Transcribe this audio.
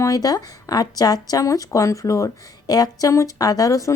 ময়দা আর 4 চামচ কর্নফ্লোর, 1 চামচ আদা রসুন।